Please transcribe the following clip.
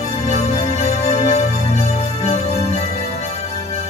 (no speech)